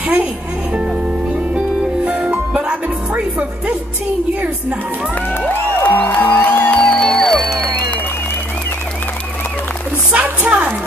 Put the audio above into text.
Pain. But I've been free for 15 years now. And sometimes